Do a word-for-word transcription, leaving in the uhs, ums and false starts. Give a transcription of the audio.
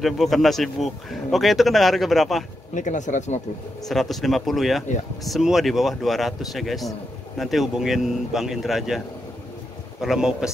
Debu karena sibuk. Oke, itu kena harga berapa? Ini kena seratus lima puluh. seratus lima puluh ya. Iya. Semua di bawah dua ratus ya guys. Hmm. Nanti hubungin Bang Indra aja. Kalau mau pesan.